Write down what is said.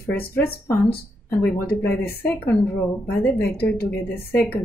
First response, and we multiply the second row by the vector to get the second.